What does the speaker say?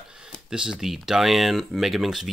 This is the Dayan Megaminx